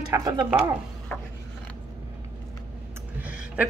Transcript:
Top of the ball. The